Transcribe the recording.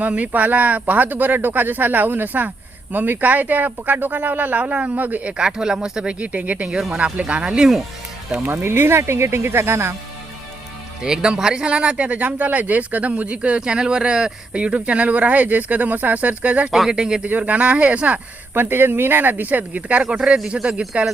मग मी पाहतो बरं डोका जसा लावून असा. मग मी काय त्या पका डोका लावला लावला आणि मग एक आठवला मस्तपैकी टेंगे टेंगेवर म्हणा आपले गाणं लिहू. तर मग मी लिहिला टेंगे टेंगेचा गाणा. ते एकदम भारी झाला ना. ते आता जाम चाललाय. जयेश कदम म्युझिक चॅनलवर, यूट्यूब चॅनलवर आहे. जयेश कदम असा सर्च करायचा टेंगे टेंगे, त्याच्यावर गाणं आहे असा. पण त्याच्यात मी नाही ना दिसत, गीतकार कोठरे दिसत गीतकार.